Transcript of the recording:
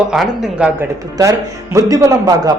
ఆనందంగా గడుపుతారు. బుద్ధిబలం బాగా.